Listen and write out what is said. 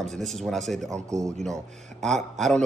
And this is when I say the uncle, you know, I don't know.